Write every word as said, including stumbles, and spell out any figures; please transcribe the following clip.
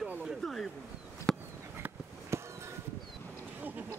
Дай его.